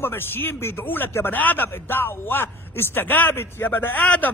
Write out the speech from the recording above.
ماشيين بيدعوا لك يا بني آدم، الدعوة استجابت يا بني آدم.